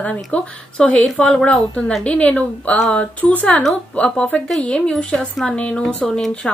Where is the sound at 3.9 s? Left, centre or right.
Centre.